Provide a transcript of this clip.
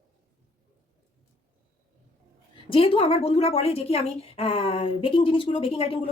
যেহেতু আমার বন্ধুরা বলে যে কি আমি বেকিং জিনিসগুলো, বেকিং আইটেমগুলো।